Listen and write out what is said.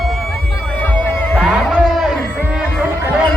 340 คะแนน